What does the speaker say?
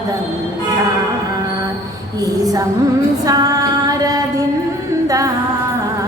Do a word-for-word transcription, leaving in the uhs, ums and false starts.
ಈ ಸಂಸಾರದಿಂದ.